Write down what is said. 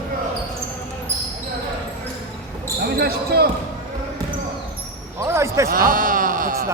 남은 시간 10초. 아, 나이스 패스. 아, 터치.